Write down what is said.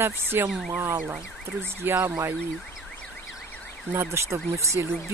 Совсем мало, друзья мои. Надо, чтобы мы все любили.